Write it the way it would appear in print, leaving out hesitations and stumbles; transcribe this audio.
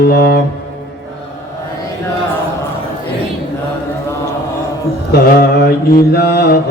লা ইলাহা।